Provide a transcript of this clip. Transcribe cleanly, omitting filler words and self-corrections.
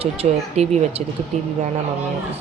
TV வச்சதுக்கு TV வேணாம் mummy.